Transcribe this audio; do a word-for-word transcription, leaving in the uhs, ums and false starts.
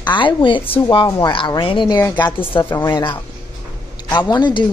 I went to Walmart. I ran in there and got this stuff and ran out. I want to do